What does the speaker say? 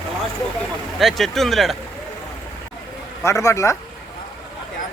ఏ చెట్టు ఉంది లేడా? వాటర్ బాటిలా?